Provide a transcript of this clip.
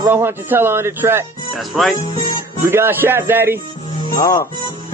Rohan Chatela on the track. That's right. We got Shap Daddy.